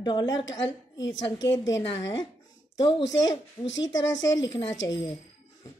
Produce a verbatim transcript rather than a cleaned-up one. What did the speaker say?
Dollar का संकेत देना है तो उसे उसी तरह से लिखना चाहिए।